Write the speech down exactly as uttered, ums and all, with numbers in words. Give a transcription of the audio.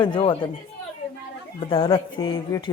જોવો તમે, બધા હરખથી પીઠી.